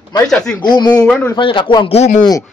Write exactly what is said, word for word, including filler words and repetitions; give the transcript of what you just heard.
Maisha si ngumu, wewe ndio ulifanya kakuwa ngumu.